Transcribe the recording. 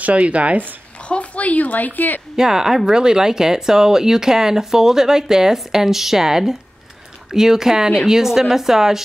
Show you guys. Hopefully you like it. Yeah, I really like it. So you can fold it like this and shed. You can use the massage